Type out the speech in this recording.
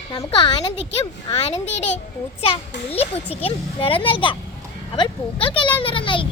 നമുക്ക് ആനന്ദിക്കും ആനന്ദിയുടെ പൂച്ച ലില്ലി പൂച്ചയ്ക്കും നിറം നൽകാം. അവൾ പൂക്കൾക്കെല്ലാം നിറം നൽകി.